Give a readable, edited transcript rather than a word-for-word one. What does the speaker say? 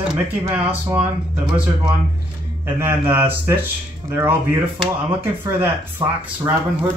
The Mickey Mouse one, the wizard one, and then Stitch. They're all beautiful. I'm looking for that Fox Robin Hood.